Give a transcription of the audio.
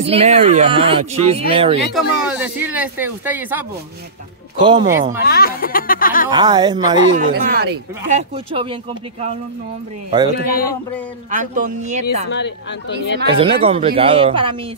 Mary, ajá, she's Mary. Es como decirle usted y sapo. ¿Cómo? Ah, es marido. Es Mari. Ya escucho bien complicado los nombres. Antonieta. Antonieta. Eso no es complicado. Para mí.